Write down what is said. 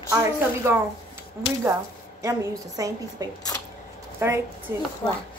All right, so we going to re-go. I'm going to use the same piece of paper. 3, 2, 1.